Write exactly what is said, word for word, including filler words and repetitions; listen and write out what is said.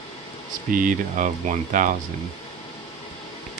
Speed of one thousand.